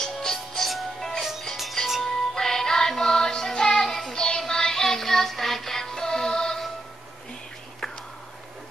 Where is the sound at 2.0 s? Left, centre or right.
Centre.